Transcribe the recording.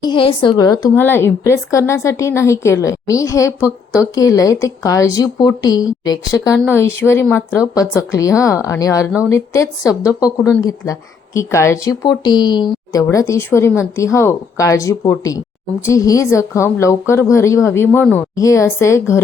मी हे सगळं तुम्हाला इम्प्रेस करण्यासाठी नाही केलंय, मी हे फक्त केलंय ते काळजीपोटी. प्रेक्षकांना ईश्वरी मात्र पचकली हा, आणि अर्णवने तेच शब्द पकडून घेतला की काळजीपोटी. तेवढ्यात ईश्वरी म्हणती, हो काळजीपोटी, तुमची ही जखम लवकर भरी व्हावी म्हणून हे असे घर.